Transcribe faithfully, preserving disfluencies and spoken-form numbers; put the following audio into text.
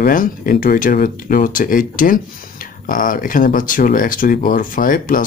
into এইটার value হচ্ছে eighteen আর এখানে পাচ্ছি হলো x to the power five plus.